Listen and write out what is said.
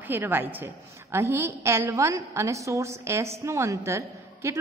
ફેરવાય છે. અહીં L1 અને સોર્સ એસનું અંતર કેટલું?